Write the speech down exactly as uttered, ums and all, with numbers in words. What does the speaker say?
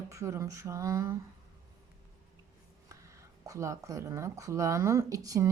Yapıyorum şu an kulaklarını. Kulağının içini.